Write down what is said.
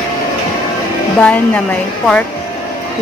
Bun na may pork.